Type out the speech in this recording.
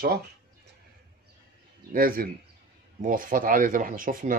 شهر. نازل مواصفات عالية زي ما إحنا شفنا.